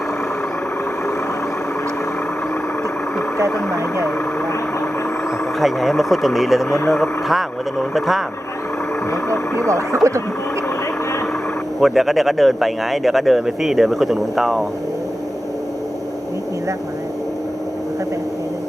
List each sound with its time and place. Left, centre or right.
5.5 s a man's voice: centre
9.6 s speech: right
11.8 s a man's voice: centre